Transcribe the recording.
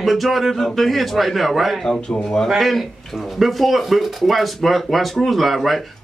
Majority of the hits right now, right? Talk to him, why? And before, why Screw's live, right?